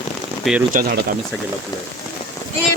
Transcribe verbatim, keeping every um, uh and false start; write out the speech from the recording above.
पेरूच्या झाडात आम्ही सगळे लपलोय.